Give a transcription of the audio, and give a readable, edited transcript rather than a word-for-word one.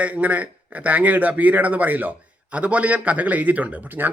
ഇങ്ങനെ തേങ്ങ ഇടുക, പീരയിടുക പറയില്ലോ, അതുപോലെ ഞാൻ കഥകൾ എഴുതിയിട്ടുണ്ട്. പക്ഷെ ഞാൻ